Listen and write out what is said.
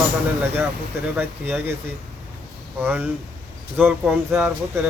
বাঁচানোর লাগে ফুতেরে বাইর থুইয়া গেছি। অন জল কমছে আর ফুতেরে।